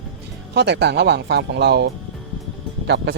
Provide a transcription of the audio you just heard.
ข้อแตกต่างระหว่างฟาร์มของเรา กับเกษ